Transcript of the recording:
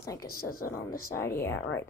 I think it says it on the side. Yeah, right.